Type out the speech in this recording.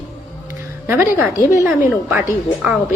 နံပါတ်1ကဒေးဗစ်လှမြင့်တို့ပါတီကိုအောင်ပေ